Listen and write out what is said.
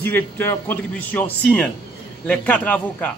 Direktè kontribisyon siyen l. Les quatre avocats.